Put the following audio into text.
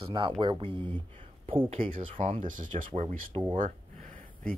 Is not where we pull cases from. This is just where we store the